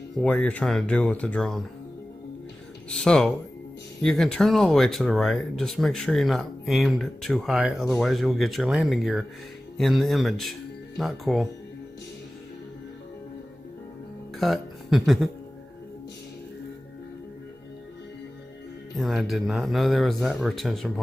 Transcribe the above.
what you're trying to do with the drone. So you can turn all the way to the right. Just make sure you're not aimed too high, otherwise you'll get your landing gear in the image. Not cool. Cut. And I did not know there was that retention pond.